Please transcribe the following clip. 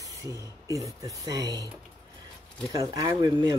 See, is it the same? Because I remember.